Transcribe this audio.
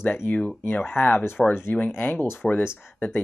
That you have as far as viewing angles for this that they